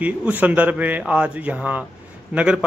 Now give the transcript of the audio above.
उस संदर्भ में आज यहाँ नगर।